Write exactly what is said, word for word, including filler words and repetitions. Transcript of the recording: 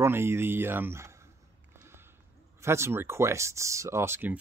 Ronnie, the um, I've had some requests asking.